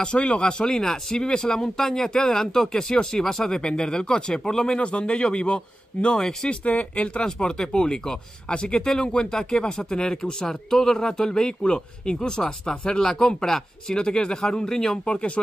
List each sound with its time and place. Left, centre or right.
0.0 s speech: left
4.7 s speech: left
6.6 s speech: left
7.2 s speech: centre